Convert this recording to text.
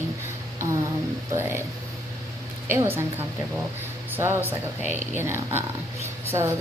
But it was uncomfortable. So I was like, okay, you know, So.